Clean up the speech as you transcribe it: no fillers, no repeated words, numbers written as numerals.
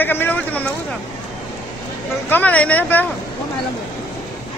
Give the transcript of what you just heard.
Que a mí lo último me gusta. Cómale y medio pedazo. Cómalo, hombre.